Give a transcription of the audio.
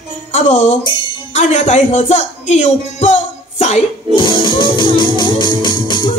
啊无，阿娘带伊号做杨宝财。